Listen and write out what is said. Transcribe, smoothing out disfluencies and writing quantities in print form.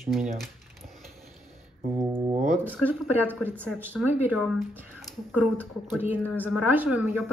Меня. Вот. Расскажи по порядку рецепт, что мы берем грудку куриную, замораживаем ее.